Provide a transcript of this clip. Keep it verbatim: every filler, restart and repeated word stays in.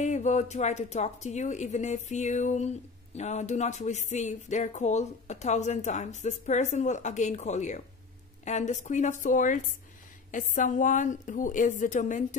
Will try to talk to you even if you uh, do not receive their call a thousand times. This person will again call you. And this Queen of Swords is someone who is determined to